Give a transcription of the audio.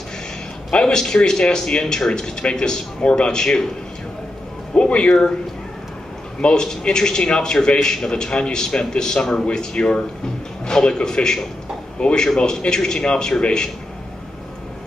I was curious to ask the interns, to make this more about you, what were your most interesting observation of the time you spent this summer with your public official? What was your most interesting observation?